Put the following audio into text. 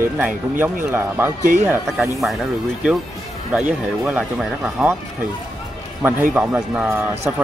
Điểm này cũng giống như là báo chí hay là tất cả những bạn đã review trước đã giới thiệu là trong này rất là hot, thì mình hy vọng là.